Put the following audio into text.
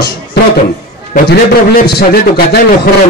Πρώτον, ότι δεν προβλέψατε τον κατάλληλο χρόνο.